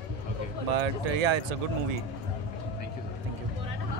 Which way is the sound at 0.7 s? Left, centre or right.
Right.